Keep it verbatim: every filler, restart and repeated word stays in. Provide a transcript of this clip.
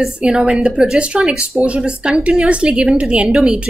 You know, when the progesterone exposure is continuously given to the endometrium,